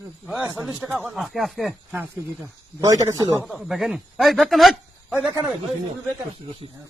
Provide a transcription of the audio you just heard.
40 টাকা। আজকে, আজকে। হ্যাঁ, আজকে যেটা। কয় টাকা ছিল? ব্যাগে নি। এই, ব্যাগ কেন? ওই ব্যাগ কেন?